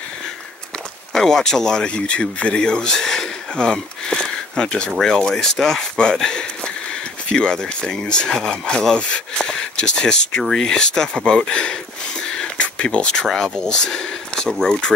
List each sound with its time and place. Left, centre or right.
1.1 s speech: centre
12.4 s a sound: left
14.6 s speech: centre